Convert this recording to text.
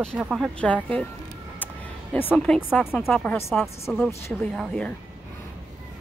She have on her jacket and some pink socks on top of her socks. It's a little chilly out here.